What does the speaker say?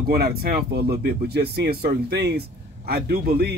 Going out of town for a little bit, but just seeing certain things, I do believe.